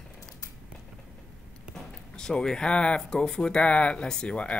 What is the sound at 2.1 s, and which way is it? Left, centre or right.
Speech, centre.